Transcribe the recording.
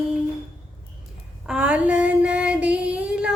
आलन दिला.